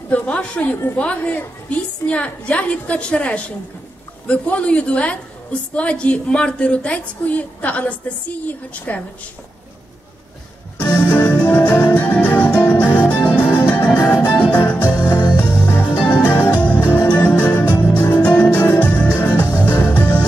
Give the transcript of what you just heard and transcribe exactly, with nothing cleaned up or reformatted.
До вашої уваги пісня «Ягідка черешенька». Виконую дует у складі Марти Рутецької та Анастасії Гачкевич.